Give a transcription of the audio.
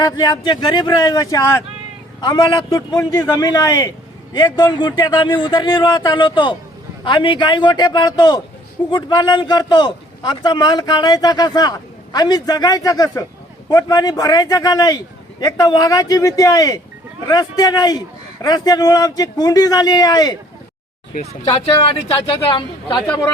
शहरातले आमचे गरीब रहिवासी आहात. आम्हाला तुटपुंजी जमीन आहे. 1-2 गुंठ्यात आम्ही उदरनिर्वाह चालवतो. आम्ही गायगोठे पाळतो, कुक्कुटपालन करतो. आमचा माल काढायचा कसा? आम्ही जगायचं कसं? पोटपाणी भरायचं का नाही? एक तर वाघाची भीती आहे, रस्ते नाही, रस्त्यांमुळे आमची कोंडी झालेली आहे. चाचा आणि चाचाच्या चाचा बरोबर.